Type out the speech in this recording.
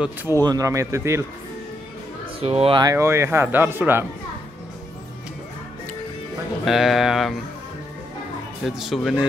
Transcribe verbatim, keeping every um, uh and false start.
tvåhundra meter till. Så nej, jag är härdad sådär. Eh, lite souvenir.